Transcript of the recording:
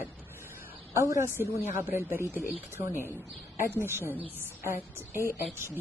أو راسلوني عبر البريد الإلكتروني admissions@ahb.